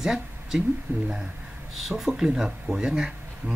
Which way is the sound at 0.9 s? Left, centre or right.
Right.